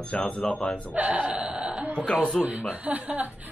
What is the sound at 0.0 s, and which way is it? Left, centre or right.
Speech, left.